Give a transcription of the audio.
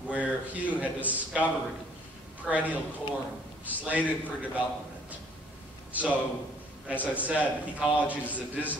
Where Hugh had discovered perennial corn slated for development. So, as I said, ecology is a